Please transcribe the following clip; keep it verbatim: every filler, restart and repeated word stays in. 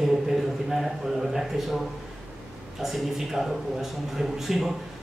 Pedro Jiménez, pues la verdad es que eso ha significado pues un revulsivo.